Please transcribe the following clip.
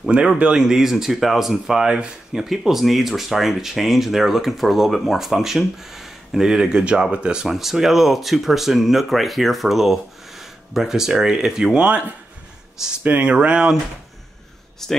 When they were building these in 2005, you know, people's needs were starting to change and they were looking for a little bit more function, and they did a good job with this one. So we got a little two-person nook right here for a little breakfast area if you want. Spinning around, staying.